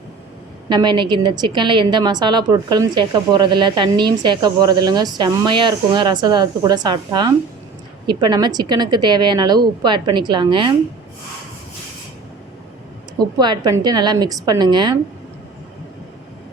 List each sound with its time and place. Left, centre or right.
0.7 s a woman's voice: centre
13.1 s a woman's voice: centre